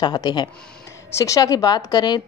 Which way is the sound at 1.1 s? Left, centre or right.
Left.